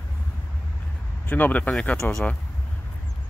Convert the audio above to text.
Dzień dobry, panie Kaczorze.